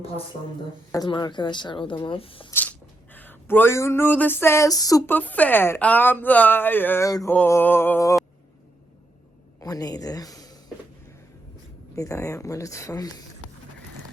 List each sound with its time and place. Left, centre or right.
0.9 s speech: centre
9.6 s a woman's voice: centre
11.9 s speech: centre